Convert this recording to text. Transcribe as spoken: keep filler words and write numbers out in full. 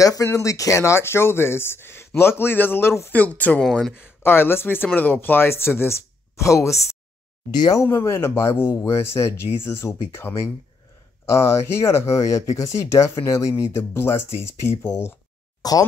Definitely cannot show this. Luckily, there's a little filter on. Alright, let's read some of the replies to this post. Do y'all remember in the Bible where it said Jesus will be coming? Uh, he gotta hurry up because he definitely need to bless these people. Call